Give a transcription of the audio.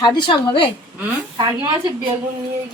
হাতি সব হবে। কাকিমা সে বেগুন নিয়ে।